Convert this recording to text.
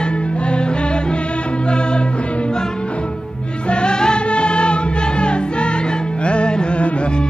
أنا محتار في المحبوب سنة وثلاث سنة. أنا.